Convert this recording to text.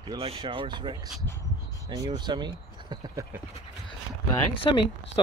Do you like showers, Rex? And you, Sammy? Nej, Sammy, stop.